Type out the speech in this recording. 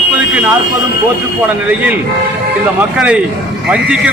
30க்கு 40 தோற்று போன நிலையில் இந்த மக்களை வஞ்சிக்க.